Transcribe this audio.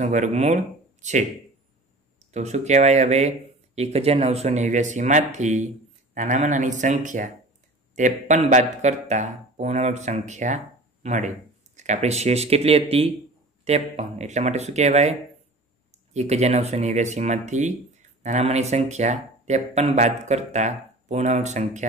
વર્ગમૂળ છે. તો શું કહેવાય હવે? 1989માંથી નાનામાં નાની સંખ્યા 53 બાદ કરતા પૂર્ણવર્ગ સંખ્યા મળે. કે આપણી શેષ કેટલી હતી? 53. એટલા માટે શું કહેવાય? 1989માંથી નાનામાં નાની સંખ્યા 53 બાદ કરતા પૂર્ણવર્ગ સંખ્યા.